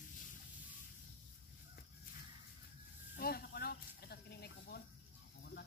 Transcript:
Arita sa kuno, arita sa kining kubon. Kubon.